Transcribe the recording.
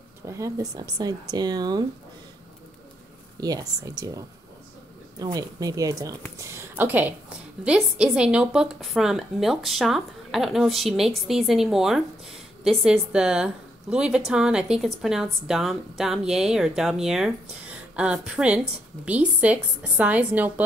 Do I have this upside down? Yes, I do. Oh wait, maybe I don't. Okay, this is a notebook from Milkshop. I don't know if she makes these anymore. This is the Louis Vuitton, I think it's pronounced Damier or Damier, print B6 size notebook.